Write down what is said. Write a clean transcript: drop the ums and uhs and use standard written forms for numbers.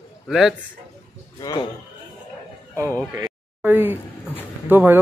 Let's go. Oh, okay. तो भाई।